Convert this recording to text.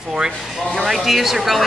For it. Your ideas are going.